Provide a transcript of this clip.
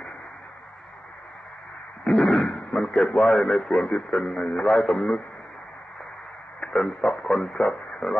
มันเก็บไว้ในส่วนที่เป็นไร้สำนึก เป็น subconscious.